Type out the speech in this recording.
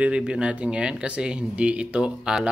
I-review natin ngayon kasi hindi ito alak.